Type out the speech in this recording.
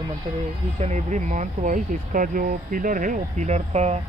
मतलब each and every month wise इसका जो पिलर है वो पिलर का।